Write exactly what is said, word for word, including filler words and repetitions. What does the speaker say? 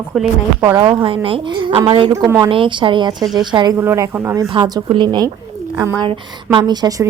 খুলি নাই, পরাও হয় নাই। আমার এরকম অনেক শাড়ি আছে যে শাড়িগুলোর এখনও আমি ভাঁজও খুলি নাই। আমার মামি শাশুড়ি।